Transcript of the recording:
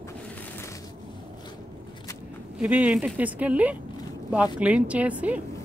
ఇది ఇంటికి తీసుకెళ్ళి బాగా క్లీన్ చేసి.